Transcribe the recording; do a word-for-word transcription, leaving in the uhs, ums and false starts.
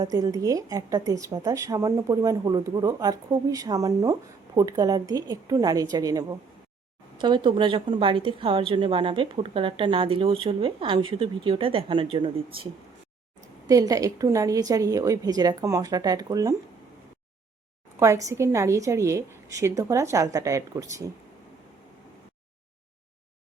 তেল দিয়ে একটা তেজপাতা, সামান্য পরিমাণ হলুদ গুঁড়ো আর খুবই সামান্য ফুড কালার দিয়ে একটু নাড়িয়ে চাড়িয়ে নেব। তবে তোমরা যখন বাড়িতে খাওয়ার জন্য বানাবে, ফুড কালারটা না দিলেও চলবে, আমি শুধু ভিডিওটা দেখানোর জন্য দিচ্ছি। তেলটা একটু নাড়িয়ে চাড়িয়ে ওই ভেজে রাখা মশলাটা অ্যাড করলাম। কয়েক সেকেন্ড নাড়িয়ে চাড়িয়ে সেদ্ধ করা চালতাটা অ্যাড করছি।